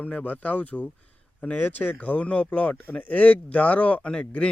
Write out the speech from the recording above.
તમને બતાવું છું અને એ છે ઘઉંનો પ્લોટ અને એક ધારો અને ગ્રીન.